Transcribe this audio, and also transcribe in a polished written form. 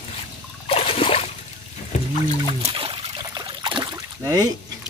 Đấy.